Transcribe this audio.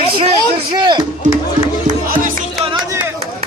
Держи, держи! Hadi Sultan, hadi.